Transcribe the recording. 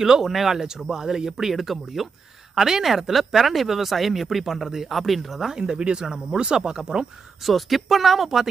Kilo 1.25 லட்சம் ரூபாய் அதில் எப்படி எடுக்க முடியும், அதே நேரத்தில் பிரண்டை விவசாயம் எப்படி பண்ணுறது அப்படின்றதான் இந்த வீடியோஸில் நம்ம முழுசாக பார்க்க போகிறோம். ஸோ ஸ்கிப் பண்ணாமல்.